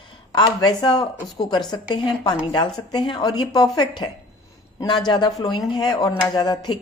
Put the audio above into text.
आप वैसा उसको कर सकते हैं, पानी डाल सकते हैं। और ये परफेक्ट है, ना ज़्यादा फ्लोइंग है और ना ज़्यादा थिक।